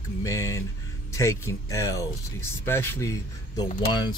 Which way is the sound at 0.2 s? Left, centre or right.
Centre.